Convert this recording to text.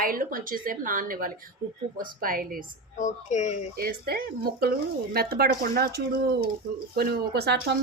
ఆయిల్లో కొంచెం సేపు నాననివ్వాలి. ఉప్పు, పసుపు, ఆయిల్ వేసి. ఓకే. వేస్తే ముక్కలు మెత్తబడకుండా చూడు, కొన్ని ఒక్కోసారి.